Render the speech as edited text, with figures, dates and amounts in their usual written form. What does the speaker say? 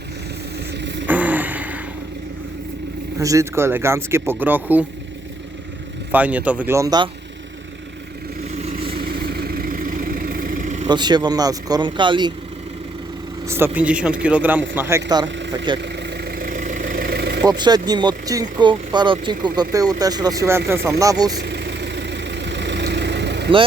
Żytko eleganckie po grochu. Fajnie to wygląda. Rozsiewam na Kornkali 150 kg na hektar, tak jak w poprzednim odcinku, parę odcinków do tyłu też rozsiewałem ten sam nawóz. No.